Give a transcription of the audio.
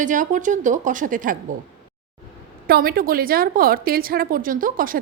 যাওয়া পর্যন্ত কষাতে থাকবো। টমেটো গলে যাওয়ার পর তেল ছাড়া পর্যন্ত কষাতে।